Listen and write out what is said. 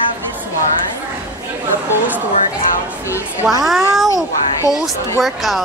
This one, the post-workout face. Wow! Post-workout.